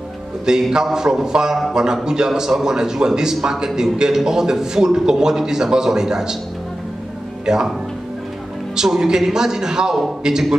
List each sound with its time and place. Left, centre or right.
0.5 s a man's voice: centre
7.4 s a man's voice: centre
8.7 s a man's voice: centre